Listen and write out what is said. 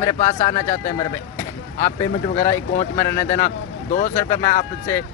मेरे पास आना चाहते हैं मेरे भाई, आप पेमेंट वगैरह अकाउंट में रहने देना। 200 रुपये मैं आपसे।